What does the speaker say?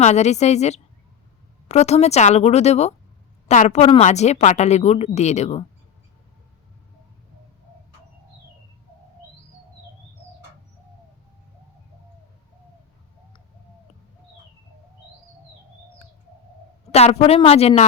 মাঝারি সাইজের। প্রথমে চাল গুঁড়ো দেব, তারপর মাঝে পাটালি গুড় দিয়ে দেব। তারপরে মাঝে।